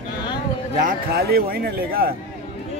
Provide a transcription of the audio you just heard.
जहाँ खाली वही न लेगा।